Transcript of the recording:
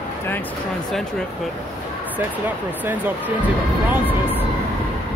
Danks to try and centre it, but sets it up for a Sens opportunity, but Francis.